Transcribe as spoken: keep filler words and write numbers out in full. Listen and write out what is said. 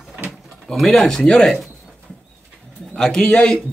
Pues miren, señores, aquí ya hay